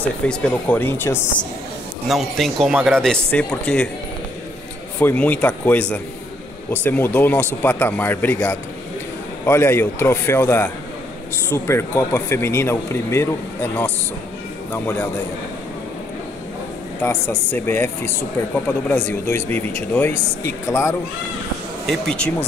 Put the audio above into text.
Você fez pelo Corinthians, não tem como agradecer porque foi muita coisa. Você mudou o nosso patamar, obrigado. Olha aí o troféu da Supercopa Feminina, o primeiro é nosso. Dá uma olhada aí. Taça CBF Supercopa do Brasil 2022 e claro, repetimos.